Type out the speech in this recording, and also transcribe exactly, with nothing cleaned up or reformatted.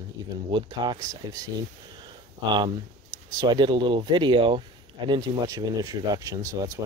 Even woodcocks I've seen. Um, so I did a little video. I didn't do much of an introduction, so that's why.